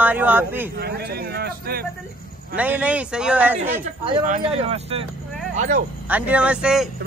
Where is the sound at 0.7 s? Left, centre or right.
Right.